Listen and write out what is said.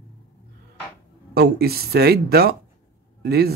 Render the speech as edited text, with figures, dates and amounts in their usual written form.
أو استعد.